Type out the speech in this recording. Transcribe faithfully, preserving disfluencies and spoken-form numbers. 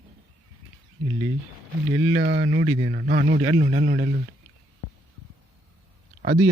ಇಲ್ಲಿ ಇಲ್ಲಿ ಎಲ್ಲ ನೋಡಿದೆ ನಾನು. ಹಾಂ ನೋಡಿ, ಅಲ್ಲಿ ನೋಡಿ, ಅಲ್ಲಿ ನೋಡಿ, ಅಲ್ಲಿ ನೋಡಿ. ಅದು.